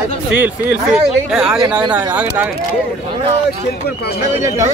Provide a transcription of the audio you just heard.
Feel feel feel. ఆగండి ఆగండి ఆగండి ఆగండి.